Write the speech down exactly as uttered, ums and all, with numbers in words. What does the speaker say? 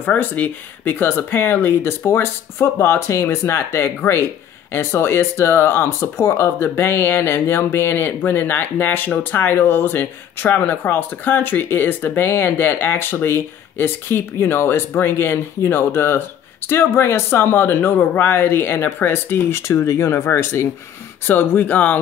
University, because apparently the sports football team is not that great. And so it's the um, support of the band and them being in, winning national titles and traveling across the country. It is the band that actually is keep, you know, is bringing, you know, the still bringing some of the notoriety and the prestige to the university. So we um,